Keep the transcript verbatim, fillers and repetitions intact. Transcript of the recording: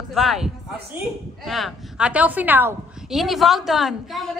Vai. Assim? Ah, até o final. Indo e voltando. Calma.